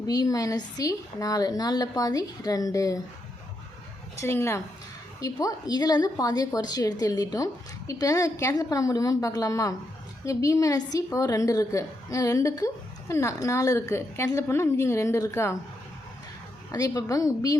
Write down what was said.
B minus C நாலு, நாலில் பாதி ரெண்டு. சரிங்களா? இப்போது இதில் பாதியை குறைச்சி எடுத்து எழுதிட்டோம். இப்போ கேன்சல் பண்ண முடியுமான்னு பார்க்கலாமா? இங்கே B minus C power ரெண்டு இருக்குது. இங்கே ரெண்டுக்கு நாலு இருக்குது. கேன்சல் பண்ணால் மீதி இங்கே ரெண்டு இருக்கா? அதே இப்போ பாருங்க, பி.